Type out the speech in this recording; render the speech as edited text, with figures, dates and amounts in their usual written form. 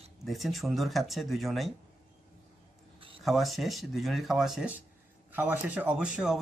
দেখছেন সুন্দর খাচ্ছে দুজনেই। খাওয়া শেষ, দুজনের খাওয়া শেষ। খাওয়া শেষে অবশ্যই।